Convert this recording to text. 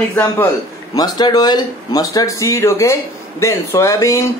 Example, mustard oil, mustard seed, okay, then soybean.